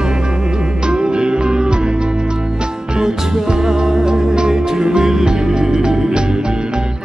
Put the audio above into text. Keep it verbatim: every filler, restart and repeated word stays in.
Oh, try to believe.